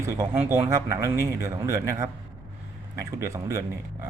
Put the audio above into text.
สุดของฮ่องกงนะครับหนังเรื่องนี้เดือดสองเดือดนะครับ หนังชุดเดือดสองเดือดนี่